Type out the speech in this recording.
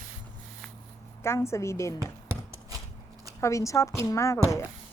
กั้งสวีเดนอะ ภาวินชอบกินมากเลยอะ